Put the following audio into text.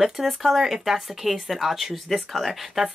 Lift to this color. If that's the case, then I'll choose this color. That's